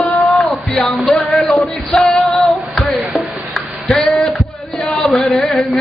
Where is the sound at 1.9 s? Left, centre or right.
Centre.